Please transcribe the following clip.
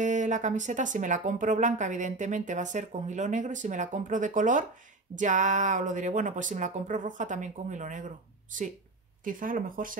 La camiseta, si me la compro blanca, evidentemente va a ser con hilo negro, y si me la compro de color, ya os lo diré. Bueno, pues si me la compro roja también con hilo negro. Sí, quizás a lo mejor sea.